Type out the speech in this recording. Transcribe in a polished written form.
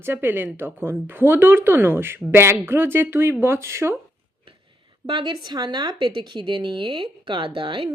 পেলেন তখন, ভোদর তো নোস, ব্যাঘ্র যে তুই বৎস। বাঘের ছানা পেটে খিদে নিয়ে কাদায়।